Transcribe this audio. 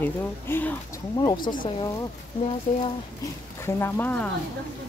정말 없었어요. 안녕하세요. 그나마.